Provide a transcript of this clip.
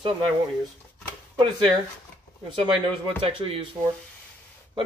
Something I won't use. But it's there. If somebody knows what it's actually used for. Let